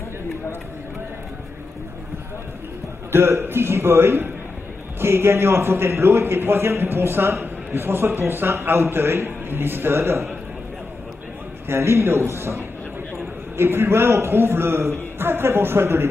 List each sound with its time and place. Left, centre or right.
3.1 s a man's voice: right
11.7 s a man's voice: right